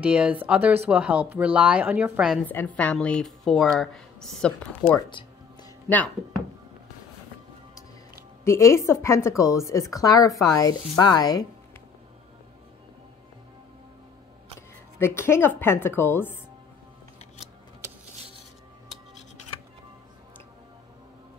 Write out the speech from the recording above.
Ideas. Others will help. Rely on your friends and family for support. Now, the Ace of Pentacles is clarified by the King of Pentacles.